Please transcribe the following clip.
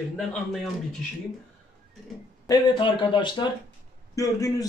Anlayan bir kişiyim. Evet arkadaşlar, gördüğünüz